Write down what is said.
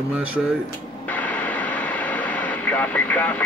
My side. Copy, copy.